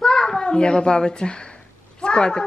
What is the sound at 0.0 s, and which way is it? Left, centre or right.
A child's voice, centre.